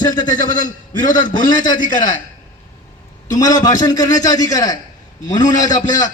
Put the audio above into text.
असेल तर त्याच्याबद्दल विरोधात बोलण्याचा अधिकार आहे, तुम्हाला भाषण करण्याचा अधिकार आहे. म्हणून आज आपल्या.